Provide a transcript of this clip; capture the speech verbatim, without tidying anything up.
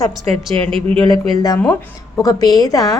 Subscribe చేయండి. వీడియోలోకి వెళ్దాము. ఒక పేద.